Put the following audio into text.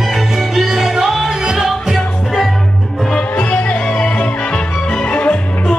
Le doy lo que usted no tiene. Juventud.